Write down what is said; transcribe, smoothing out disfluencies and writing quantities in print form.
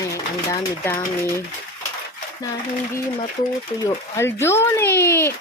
Ang dami-dami na hindi matutuyo. Aljuni!